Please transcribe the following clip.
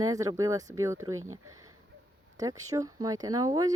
Не зробила собі отруєння. Так що майте на увазі.